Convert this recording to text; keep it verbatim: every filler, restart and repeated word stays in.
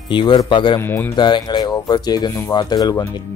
ഇവർ പകരം മൂന്ന് താരങ്ങളെ ഓഫർ ചെയ്തെന്നും വാർത്തകൾ വന്നിരുന്നു.